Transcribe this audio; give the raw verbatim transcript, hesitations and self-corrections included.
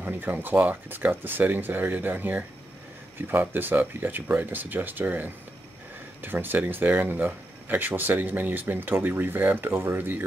Honeycomb clock. It's got the settings area down here. If you pop this up, you got your brightness adjuster and different settings there, and then the actual settings menu has been totally revamped over the